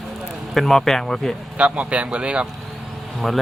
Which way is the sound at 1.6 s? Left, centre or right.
Centre.